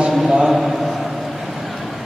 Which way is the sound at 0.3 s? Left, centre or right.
Centre.